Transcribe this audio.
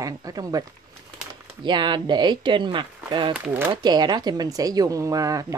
Ở trong bịch. Và để trên mặt của chè đó thì mình sẽ dùng.